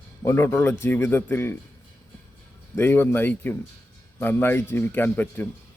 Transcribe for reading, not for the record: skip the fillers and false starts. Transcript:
മുന്നോട്ടുള്ള ജീവിതത്തിൽ ദൈവം നയിക്കും, നന്നായി ജീവിക്കാൻ പറ്റും.